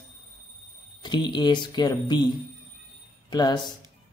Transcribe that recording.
3a square b plus।